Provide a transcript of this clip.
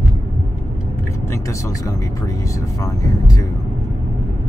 I think this one's going to be pretty easy to find here too.